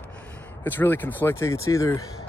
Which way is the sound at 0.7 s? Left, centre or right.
Centre.